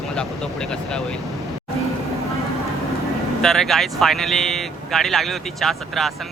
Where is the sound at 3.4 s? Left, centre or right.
Centre.